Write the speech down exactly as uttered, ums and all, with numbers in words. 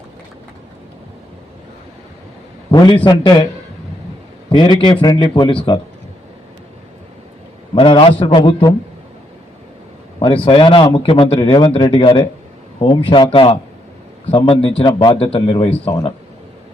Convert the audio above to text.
Police అంటే పేరుకే friendly police కాదు. మన రాష్ట్ర ప్రభుత్వం, మరి స్వయానా ముఖ్యమంత్రి రేవంత్ రెడ్డి గారే హోంశాఖ సంబంధించిన బాధ్యతలు నిర్వహిస్తూ ఉన్నారు.